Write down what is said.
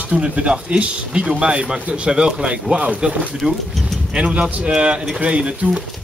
Toen het bedacht is, niet door mij, maar ik zei wel gelijk, wauw, dat moeten we doen. En omdat, en ik reed hier naartoe.